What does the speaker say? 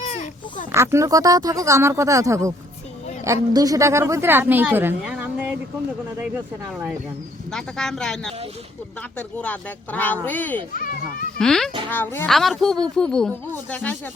আপনার কথাও থাকুক, আমার কথাও থাকুক, 100-200 টাকার ভিতরে আপনিই করেন। দাঁতে কামড়ায় না, দাঁতের গোড়া দেখ রে। হুম, আমার ফুবু ফুবু। দেখাইছে।